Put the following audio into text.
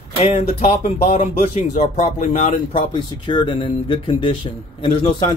And the top and bottom bushings are properly mounted and properly secured and in good condition. And there's no signs